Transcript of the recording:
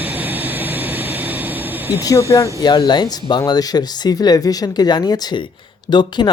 Ethiopian airlines বাংলাদেশের civil এভিয়েশনকে জানিয়েছে, দক্ষিণ।